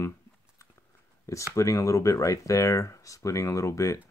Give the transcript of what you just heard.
It's splitting a little bit right there, splitting a little bit